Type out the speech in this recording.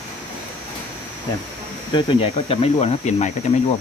แต่โดยส่วนใหญ่ก็จะไม่รั่วนะครับ เปลี่ยนใหม่ก็จะไม่รั่ว